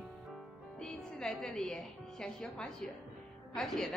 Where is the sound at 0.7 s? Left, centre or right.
Centre.